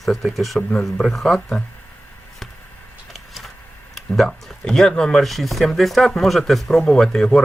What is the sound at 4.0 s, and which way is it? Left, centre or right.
A man's voice, centre.